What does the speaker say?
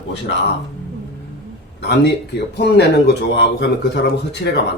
보시라. 남이 그러니까 폼 내는 거 좋아하고 하면 그 사람은 허칠애가 많다.